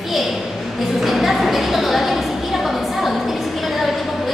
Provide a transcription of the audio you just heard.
Refiere de sustentar su perito todavía ni siquiera ha comenzado, y usted ni siquiera le ha dado el tiempo.